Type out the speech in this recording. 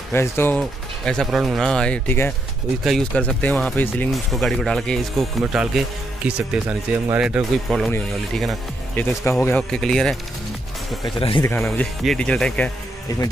वैसे तो ऐसा प्रॉब्लम ना आए, ठीक है। तो इसका यूज़ कर सकते हैं, वहाँ पे सीलिंग इसको गाड़ी को डाल के इसको में डाल के खींच सकते हैं आसानी से, हमारे इधर कोई प्रॉब्लम नहीं होने वाली, ठीक है ना। ये तो इसका हो गया, ओके क्लियर है। इसका कचरा नहीं दिखाना मुझे। ये डीजल टैंक है, इसमें।